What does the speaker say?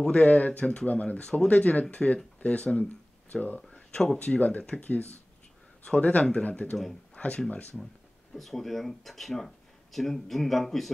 소부대 전투가 많은데 소부대 전투에 대해서는 저 초급 지휘관들 특히 소대장들한테 좀 하실 말씀은? 소대장은 특히나 지는 눈 감고 있어.